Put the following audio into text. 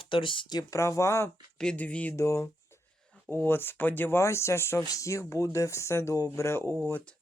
Авторські права під відео. От, сподіваюся, що всіх буде все добре. От.